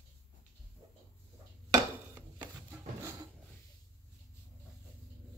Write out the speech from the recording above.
(no speech)